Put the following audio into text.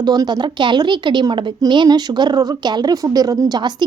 ಅಂತಂದ್ರೆ ಕ್ಯಾಲೋರಿ ಕಡಿಮೆ ಮಾಡ್ಬೇಕು. ಮೇನ್ ಶುಗರ್ ಇರೋರು ಕ್ಯಾಲರಿ ಫುಡ್ ಇರೋದನ್ನ ಜಾಸ್ತಿ.